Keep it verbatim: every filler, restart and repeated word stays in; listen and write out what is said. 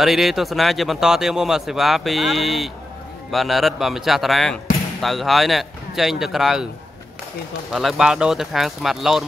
រីរីទស្សនាជាបន្តទៀតមកមកសេវាពីបាទណារិទ្ធបាទម្ចាស់តារាងទៅហើយនេះចេញទៅក្រៅបាទឥឡូវបាល់ដូរទៅខាងស្មាត់ឡូត។